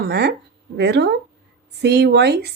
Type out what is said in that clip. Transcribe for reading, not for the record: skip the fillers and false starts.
வெறும் CY.